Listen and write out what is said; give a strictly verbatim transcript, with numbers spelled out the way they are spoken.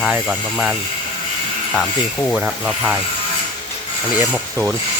พายก่อนประมาณ สามสี่คู่นะครับเราพาย อันนี้ เอ็ม หกสิบ